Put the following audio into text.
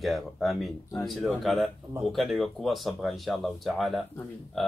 Gaaro, aamiin. In sidoo kale uu ka dhigo kuwa sabra, insha Allahu tacaala. Amiin.